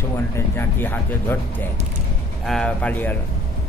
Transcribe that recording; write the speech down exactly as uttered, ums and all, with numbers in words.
সুবর্ণের জাঁতি হাতে ধরতে পালিয়ে গেল।